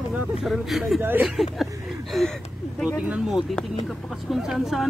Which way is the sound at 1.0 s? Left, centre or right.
Right.